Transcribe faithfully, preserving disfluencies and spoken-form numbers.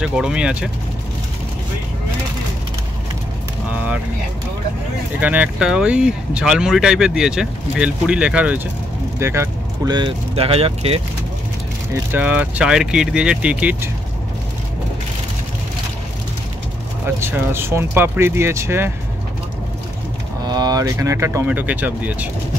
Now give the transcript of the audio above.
গরমই আছে। আর এখানে একটা ওই ঝালমুড়ি টাইপের দিয়েছে, ভেলপুরি লেখা রয়েছে, দেখা খুলে দেখা যাক খেয়ে। এটা চায়ের কিট দিয়েছে, টিকিট। আচ্ছা, সোনপাপড়ি দিয়েছে, আর এখানে একটা টমেটো কেচাপ দিয়েছে।